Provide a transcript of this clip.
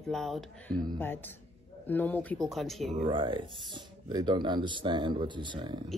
Loud, but normal people can't hear you. Right. They don't understand what you're saying.